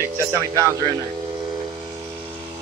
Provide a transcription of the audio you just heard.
That's how many pounds are in there.